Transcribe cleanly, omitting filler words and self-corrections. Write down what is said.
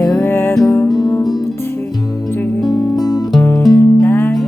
외로움들을.